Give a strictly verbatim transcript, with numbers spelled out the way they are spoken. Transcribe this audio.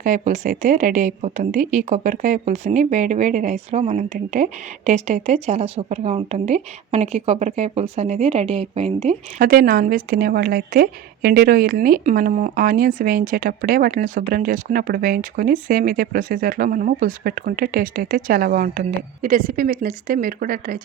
పులుసు అయితే రెడీ అయిపోతుంది. ఈ కొబ్బరికాయ పులుసుని వేడి వేడి రైస్లో మనం తింటే టేస్ట్ అయితే చాలా సూపర్గా ఉంటుంది. మనకి కొబ్బరికాయ పులుసు అనేది రెడీ అయిపోయింది. అదే నాన్ వెజ్ తినే వాళ్ళైతే ఎండి రొయ్యల్ని మనము ఆనియన్స్ వేయించేటప్పుడే వాటిని శుభ్రం చేసుకుని అప్పుడు వేయించుకొని సేమ్ ఇదే ప్రొసీజర్లో మనము పులుసు పెట్టుకుంటే టేస్ట్ అయితే చాలా బాగుంటుంది. ఈ రెసిపీ మీకు నచ్చితే మీరు కూడా ట్రై.